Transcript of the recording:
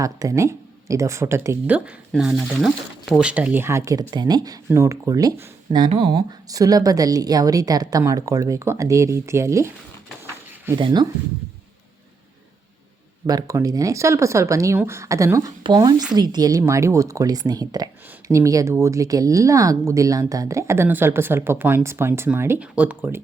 ಹಾಕ್ತೇನೆ. ಇದರ ಫೋಟೋ ತೆಗೆದು ನಾನು ಅದನ್ನು ಪೋಸ್ಟಲ್ಲಿ ಹಾಕಿರ್ತೇನೆ, ನೋಡಿಕೊಳ್ಳಿ. ನಾನು ಸುಲಭದಲ್ಲಿ ಯಾವ ರೀತಿ ಅರ್ಥ ಮಾಡಿಕೊಳ್ಬೇಕು ಅದೇ ರೀತಿಯಲ್ಲಿ ಇದನ್ನು ಬರ್ಕೊಂಡಿದ್ದೇನೆ. ಸ್ವಲ್ಪ ಸ್ವಲ್ಪ ನೀವು ಅದನ್ನು ಪಾಯಿಂಟ್ಸ್ ರೀತಿಯಲ್ಲಿ ಮಾಡಿ ಓದ್ಕೊಳ್ಳಿ ಸ್ನೇಹಿತರೆ. ನಿಮಗೆ ಅದು ಓದಲಿಕ್ಕೆ ಎಲ್ಲ ಆಗುವುದಿಲ್ಲ ಅಂತಾದರೆ ಅದನ್ನು ಸ್ವಲ್ಪ ಸ್ವಲ್ಪ ಪಾಯಿಂಟ್ಸ್ ಪಾಯಿಂಟ್ಸ್ ಮಾಡಿ ಓದ್ಕೊಳ್ಳಿ.